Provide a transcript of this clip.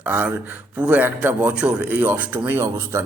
আর পুরো একটা বছর এই অষ্টমেই অবস্থান।